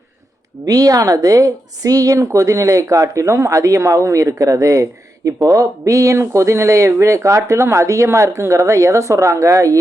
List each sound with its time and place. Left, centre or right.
0.6 s a woman's voice: right